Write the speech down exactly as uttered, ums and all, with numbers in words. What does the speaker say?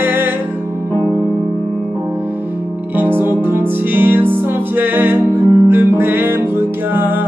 Ils ont quand ils s'en viennent le même regard.